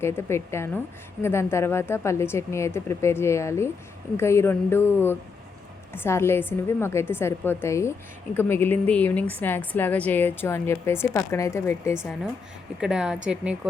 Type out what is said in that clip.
అయితే పెట్టాను. ఇంకా దాని తర్వాత పల్లి చట్నీ అయితే ప్రిపేర్ చేయాలి. ఇంకా ఈ రెండు సార్లు వేసినవి మాకైతే సరిపోతాయి. ఇంకా మిగిలింది ఈవినింగ్ స్నాక్స్ లాగా చేయొచ్చు అని చెప్పేసి పక్కనైతే పెట్టేశాను. ఇక్కడ చట్నీ.